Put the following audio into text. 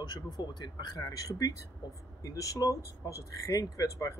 Ze bijvoorbeeld in agrarisch gebied of in de sloot, als het geen kwetsbaar